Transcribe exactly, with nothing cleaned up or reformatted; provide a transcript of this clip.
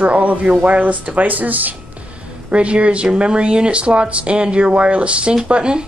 For all of your wireless devices. Right here is your memory unit slots and your wireless sync button.